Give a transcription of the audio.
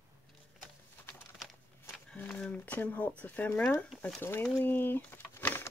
Tim Holtz ephemera, a doily.